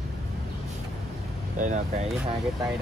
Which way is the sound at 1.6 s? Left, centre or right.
Right.